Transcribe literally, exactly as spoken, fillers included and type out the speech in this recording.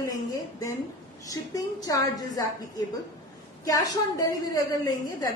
लेंगे, then shipping charge is applicable. Cash on delivery अगर लेंगे, that.